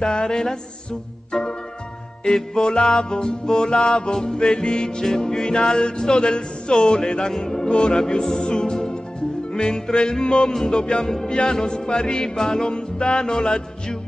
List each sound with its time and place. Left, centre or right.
0.0 s music: centre
7.7 s music: left